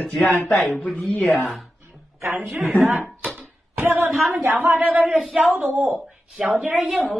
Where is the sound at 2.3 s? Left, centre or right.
Right.